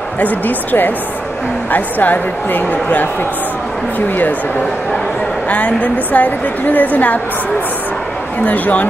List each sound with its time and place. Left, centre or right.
0.2 s a woman's voice: left
5.5 s a woman's voice: left
8.5 s a woman's voice: left